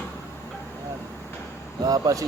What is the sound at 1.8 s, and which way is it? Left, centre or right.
Speech, right.